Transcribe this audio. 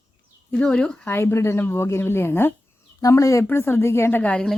ഇതൊരു ഹൈബ്രിഡ് ഇനം ബോഗൻവില്ലയാണ്. നമ്മൾ എപ്പോഴും ശ്രദ്ധിക്കേണ്ട കാര്യങ്ങൾ.